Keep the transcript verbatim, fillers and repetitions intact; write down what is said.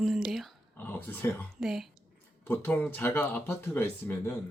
없는데요. 아, 없으세요? 네. 보통 자가 아파트가 있으면은.